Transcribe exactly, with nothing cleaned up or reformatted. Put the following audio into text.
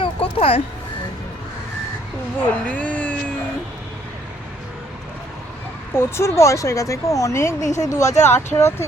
কোথায় বলি, প্রচুর বয়স হয়ে গেছে, অনেক দিন, সেই দু হাজার আঠেরো থেকে।